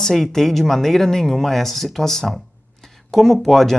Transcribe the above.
Aceitei de maneira nenhuma essa situação. Como pode